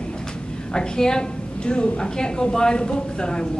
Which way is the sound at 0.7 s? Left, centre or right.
Centre.